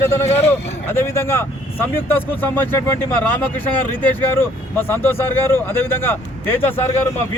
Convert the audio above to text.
గారు, అదేవిధంగా సంయుక్త స్కూల్ సంబంధించినటువంటి మా రామకృష్ణ గారు, రితేష్ గారు, మా సంతోష్ సార్ గారు, అదేవిధంగా తేజ సార్ గారు, మా.